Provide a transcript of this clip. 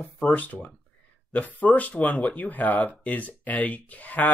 The first one, what you have is a